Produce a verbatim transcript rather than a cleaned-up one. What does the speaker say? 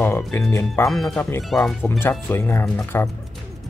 เป็นเหรียญปั๊มนะครับ มีความคมชัดสวยงามนะครับ